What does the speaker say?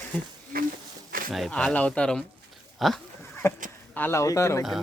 వాళ్ళ అవతారం. ఆ? వాళ్ళ అవతారం.